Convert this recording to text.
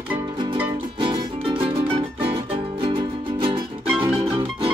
(no speech)